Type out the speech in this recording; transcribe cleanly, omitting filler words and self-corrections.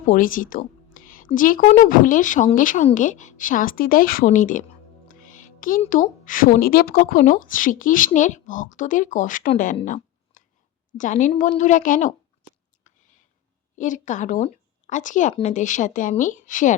পরিচিত। যে কোনো ভুলের সঙ্গে সঙ্গে শাস্তি দেয় শনিদেব। কিন্তু শনিদেব কখনো শ্রীকৃষ্ণের ভক্তদের কষ্ট দেন না। জানেন বন্ধুরা কেন? এর কারণ আজকে আপনাদের সাথে আমি শেয়ার।